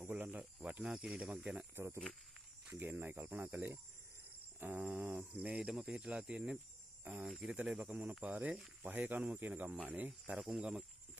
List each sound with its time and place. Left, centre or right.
0.1 s speech: right
2.7 s speech: right
4.6 s cricket: right
4.8 s speech: centre
8.2 s speech: right
10.3 s speech: centre